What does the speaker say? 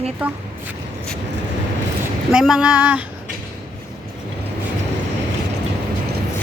Nito. May mga.